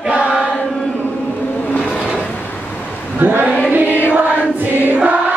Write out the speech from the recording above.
กัน ไม่มีวันที่รั